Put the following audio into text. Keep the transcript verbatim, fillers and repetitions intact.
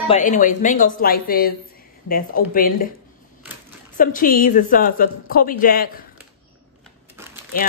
But anyways, mango slices that's opened. Some cheese. It's uh, some Colby Jack.